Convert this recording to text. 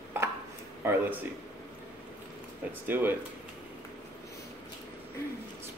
All right, let's see. Let's do it.